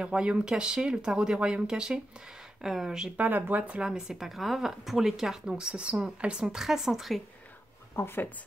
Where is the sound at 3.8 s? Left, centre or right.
Centre.